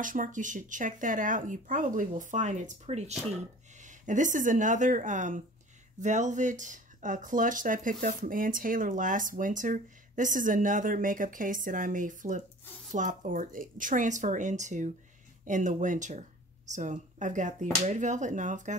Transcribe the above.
Poshmark. You should check that out. You probably will find it's pretty cheap. And this is another velvet clutch that I picked up from Ann Taylor last winter. This is another makeup case that I may flip, flop, or transfer into in the winter. So I've got the red velvet, now I've got